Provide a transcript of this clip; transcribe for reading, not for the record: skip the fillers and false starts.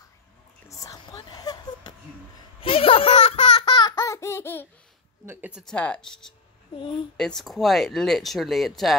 Someone help. Look, it's attached. It's quite literally attached.